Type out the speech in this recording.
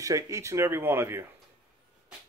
Appreciate each and every one of you.